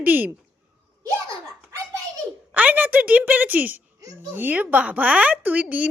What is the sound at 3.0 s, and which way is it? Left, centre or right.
A woman's voice, right.